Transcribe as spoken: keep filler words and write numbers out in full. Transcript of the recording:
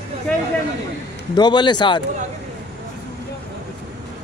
दो बॉले सात।